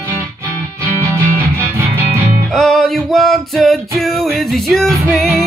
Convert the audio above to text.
All you want to do is use me.